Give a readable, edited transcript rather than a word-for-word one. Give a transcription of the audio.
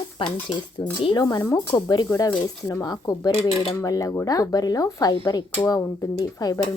పనిచేస్తుంది. మనము కొబ్బరి కూడా వేస్తున్నాము. ఆ కొబ్బరి వేయడం వల్ల కూడా కొబ్బరిలో ఫైబర్ ఎక్కువ ఉంటుంది. ఫైబర్.